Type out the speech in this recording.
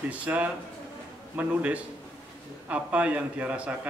Bisa menulis apa yang dia rasakan.